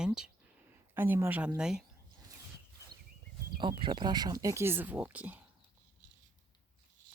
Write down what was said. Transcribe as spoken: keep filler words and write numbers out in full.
A nie ma żadnej. O, przepraszam, jakieś zwłoki.